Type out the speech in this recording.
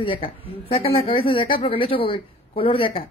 De acá. Saca la cabeza de acá porque le echo con el color de acá.